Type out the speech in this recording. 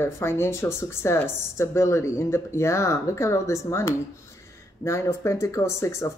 Financial success, stability. Yeah, look at all this money. Nine of Pentacles, Six of